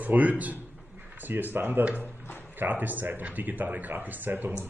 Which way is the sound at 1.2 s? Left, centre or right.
Right.